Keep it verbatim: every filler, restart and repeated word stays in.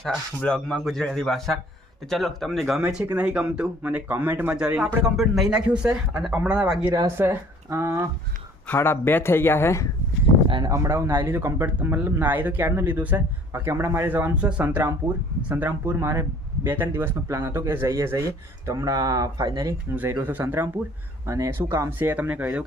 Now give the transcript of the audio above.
બ્લોગમાં ગુજરાતી ભાષા. તો ચલો, તમને ગમે છે કે નહીં ગમતું મને કમેન્ટમાં જરી. આપણે કમ્પ્લીટ નહીં નાખ્યું છે અને હમણાં વાગી રહ્યા છે સાડા બે થઈ ગયા છે અને હમણાં હું નાહી લીધું કમ્પ્લીટ, મતલબ નાહી તો ક્યારનું લીધું છે. બાકી હમણાં મારે જવાનું છે સંતરામપુર. સંતરામપુર મારે બે ત્રણ દિવસનો પ્લાન હતો કે જઈએ જઈએ, તો હમણાં ફાઇનલી હું જઈ રહ્યો છું સંતરામપુર. અને શું કામ છે એ તમને કહી દઉં.